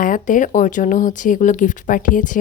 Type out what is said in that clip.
আয়াতের, ওর জন্য হচ্ছে এগুলো গিফট পাঠিয়েছে।